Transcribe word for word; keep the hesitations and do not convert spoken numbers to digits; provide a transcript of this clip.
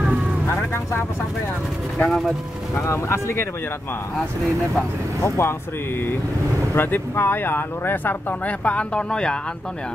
Karena Kang siapa sampean? Kang Ahmad. Kang Ahmad asli kene Banjaratma. Asline Bangsri. Oh, Bangsri. Berarti kaya Lure Sartono ya, Pak Antono ya, Anton ya.